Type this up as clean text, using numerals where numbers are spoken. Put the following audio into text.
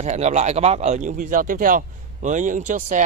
Hẹn gặp lại các bác ở những video tiếp theo với những chiếc xe.